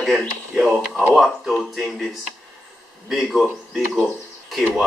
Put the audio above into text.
Again, yo, I walked out thing this. Big up, big up, KY.